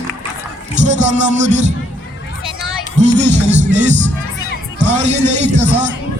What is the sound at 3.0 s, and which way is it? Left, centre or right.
Music, centre.